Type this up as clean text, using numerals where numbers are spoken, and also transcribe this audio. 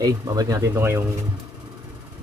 Okay, babalik natin ito ngayong.